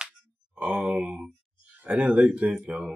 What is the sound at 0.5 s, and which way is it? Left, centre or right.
Speech, right.